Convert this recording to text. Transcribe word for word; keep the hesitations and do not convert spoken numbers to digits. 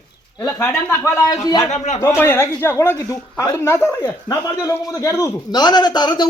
એટલે ખાડામાં નાખવા લાવ્યો છું યાર. તો ભાઈ એના કિસ્સા કોણે કીધું? આ બધું ના ચાલે યાર. ના પાડી દે લોકો, હું તો ઘેર દઉં છું. ના ના ના, તારે જવું.